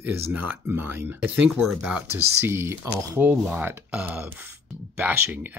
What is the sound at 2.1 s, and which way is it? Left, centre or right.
Speech, right.